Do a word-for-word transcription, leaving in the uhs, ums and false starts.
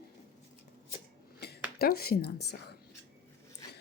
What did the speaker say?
Та в фінансах.